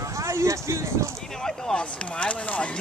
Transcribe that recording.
How you feel so? You know, I go all smiling all.